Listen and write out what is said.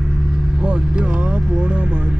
വണ്ടി ആ പോണ മാതിരി.